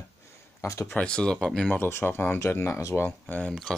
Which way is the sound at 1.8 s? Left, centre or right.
Left.